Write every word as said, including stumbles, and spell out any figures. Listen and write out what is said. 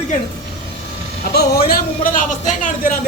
അപ്പൊ ഓരോ മുമ്മുടെ അവസ്ഥയും കാണിച്ചു തരാം.